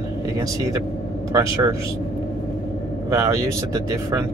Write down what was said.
You can see the pressure values at the different